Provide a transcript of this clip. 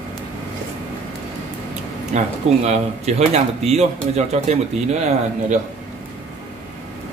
Cùng chỉ hơi nhạt một tí thôi, bây giờ cho thêm một tí nữa là được.